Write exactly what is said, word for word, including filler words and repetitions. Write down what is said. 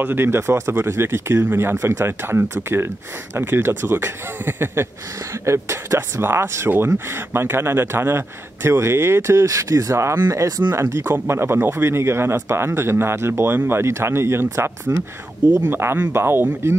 Außerdem, der Förster wird euch wirklich killen, wenn ihr anfängt, seine Tannen zu killen. Dann killt er zurück. Das war's schon. Man kann an der Tanne theoretisch die Samen essen, an die kommt man aber noch weniger ran als bei anderen Nadelbäumen, weil die Tanne ihren Zapfen oben am Baum in